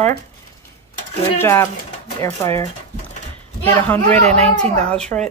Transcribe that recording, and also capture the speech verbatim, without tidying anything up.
Good job, air fryer. Paid a hundred and nineteen dollars for it.